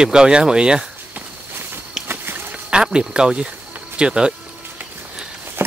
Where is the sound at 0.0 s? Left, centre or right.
Centre.